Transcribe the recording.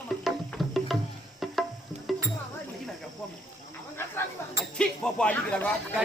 போ, போ, அடிக்கிறாங்க.